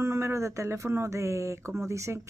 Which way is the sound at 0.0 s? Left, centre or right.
Right.